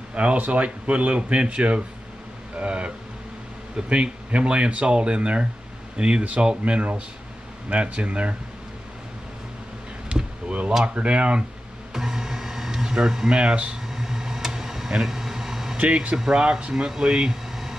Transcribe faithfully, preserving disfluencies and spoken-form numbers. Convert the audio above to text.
I also like to put a little pinch of uh, the pink Himalayan salt in there, any of the salt minerals, and that's in there. So we'll lock her down, start the mess, and it takes approximately